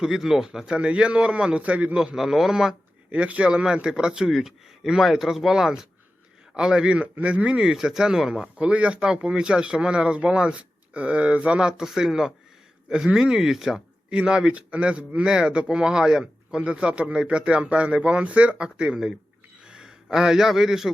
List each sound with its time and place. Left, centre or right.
0.0 s a man's voice: centre; by 2.0 s right
2.0 s a man's voice: centre
3.1 s a man's voice: right
4.3 s speech: centre
7.7 s a man's voice: centre
8.5 s speech: right
11.8 s a man's voice: centre
14.2 s a man's voice: right